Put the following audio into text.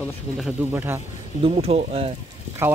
সদস্য কিন্তু আসলে দুমুঠো খাওয়ার।